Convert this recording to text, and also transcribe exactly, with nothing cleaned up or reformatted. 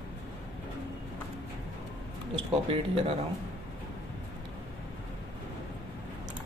Just copy it here around.